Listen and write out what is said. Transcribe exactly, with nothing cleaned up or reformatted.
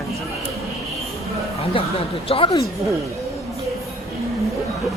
안돼, 안돼, 안돼. 작아, 이거.